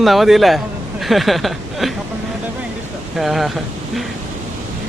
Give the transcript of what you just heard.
മതിയല്ലേ? കപ്പലിനെ ഭയങ്കര ഇഷ്ടം.